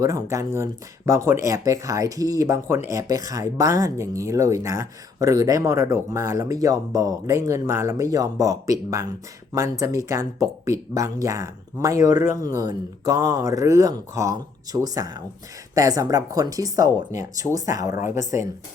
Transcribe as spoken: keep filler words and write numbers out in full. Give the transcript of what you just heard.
เรื่องของการเงิน บางคนแอบไปขายที่ บางคนแอบไปขายบ้านอย่างนี้เลยนะ หรือได้มรดกมาแล้วไม่ยอมบอก ได้เงินมาแล้วไม่ยอมบอกปิดบัง มันจะมีการปกปิดบางอย่าง ไม่เรื่องเงินก็เรื่องของชู้สาว แต่สำหรับคนที่โสดเนี่ยชู้สาวร้อยเปอร์เซ็นต์